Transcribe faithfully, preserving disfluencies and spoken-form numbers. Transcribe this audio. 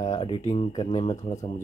Editing करने में थोड़ा सा मुझे।